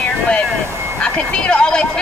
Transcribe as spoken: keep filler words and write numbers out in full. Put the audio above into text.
But I continue to always.